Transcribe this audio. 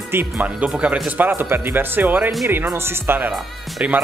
Tippmann, dopo che avrete sparato per diverse ore, il mirino non si starerà, rimarrà.